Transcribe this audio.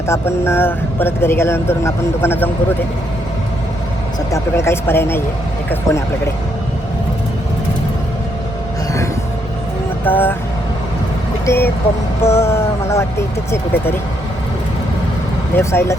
आता आपण परत घरी गेल्यानंतर आपण दुकानात जाऊन करू ते. सध्या आपल्याकडे काहीच पर्याय नाही आहे, एकच फोन आहे आपल्याकडे. आता कुठे पंप? मला वाटते इथेच आहे कुठेतरी लेफ्ट साईडला.